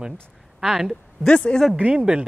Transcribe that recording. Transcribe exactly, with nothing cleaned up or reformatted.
And this is a green building.